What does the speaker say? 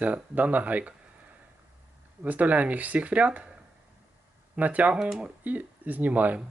Дана гайка. Виставляємо їх всіх в ряд, натягуємо і знімаємо.